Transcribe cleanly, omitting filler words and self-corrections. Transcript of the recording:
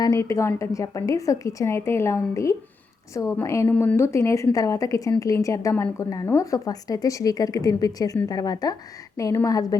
నీట్గా ఉంటుంది చెప్పండి. సో కిచెన్ అయితే ఇలా ఉంది. సో నేను ముందు తినేసిన తర్వాత కిచెన్ క్లీన్ చేద్దాం అనుకున్నాను. సో ఫస్ట్ అయితే శ్రీకర్కి తినిపించేసిన తర్వాత నేను మా హస్బెండ్.